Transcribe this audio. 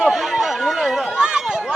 Принимай, играй, играй.